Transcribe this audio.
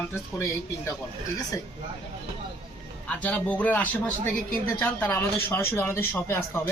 Contrast করে এই প্রিন্টটা করা, ঠিক আছে? আর যারা বগুড়ার আশেপাশে থেকে কিনতে চান তারা আমাদের সরাসরি আমাদের শপে আসতে হবে।